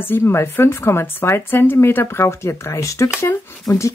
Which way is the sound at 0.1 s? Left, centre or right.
Left.